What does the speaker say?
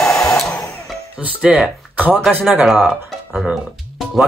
そして、乾かしながら、